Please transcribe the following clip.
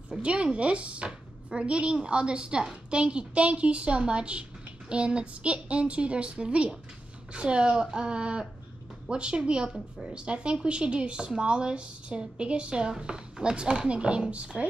For doing this, for getting all this stuff. Thank you, thank you so much. And let's get into the rest of the video. So, what should we open first? I think we should do smallest to biggest, so let's open the games first.